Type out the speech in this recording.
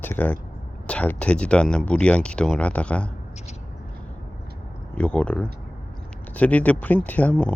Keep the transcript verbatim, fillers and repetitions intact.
제가 잘 되지도 않는 무리한 기동을 하다가 요거를 쓰리디 프린트야 뭐.